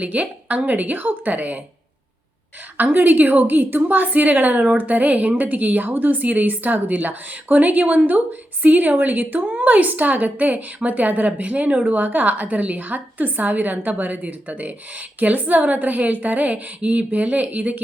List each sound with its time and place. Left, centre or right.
0.0 s speech: right
2.7 s speech: right